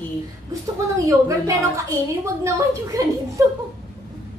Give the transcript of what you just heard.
Gusto ko ng yogurt, pero kainin, wag naman yung ganito.